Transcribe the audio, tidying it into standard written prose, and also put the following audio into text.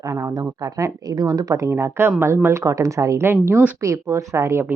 நான் வந்து உங்களுக்கு காட்டுறேன். இது வந்து பார்த்தீங்கன்னாக்கா மல்மல் காட்டன் சாரியில் நியூஸ் பேப்பர் சாரீ அப்படின்னு.